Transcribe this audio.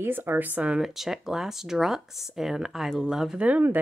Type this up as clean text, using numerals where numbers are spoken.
These are some Czech glass Drux, and I love them.